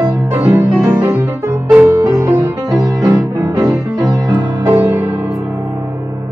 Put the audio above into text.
(no speech)